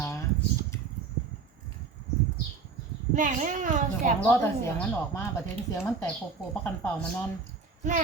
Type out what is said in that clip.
แม่ไม่นอน เจ้าของรอแต่เสียงมันออกมาประเทศเสียงมันแตกโปโปพักกันเป่ามานอน